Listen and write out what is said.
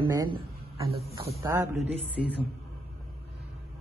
Amène à notre table des saisons.